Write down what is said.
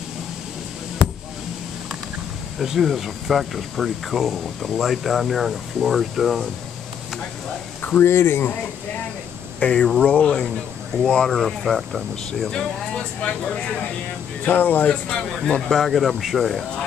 I see this effect is pretty cool with the light down there and the floor's doing. Creating a rolling water effect on the ceiling. Kind of like, I'm gonna back it up and show you.